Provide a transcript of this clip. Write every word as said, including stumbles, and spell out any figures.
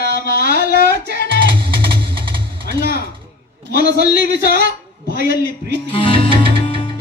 ಸಮಾಲೋಚನೆ. ಅಣ್ಣ, ಮನಸ್ಸಲ್ಲಿ ವಿಷ, ಬಾಯಲ್ಲಿ ಪ್ರೀತಿ.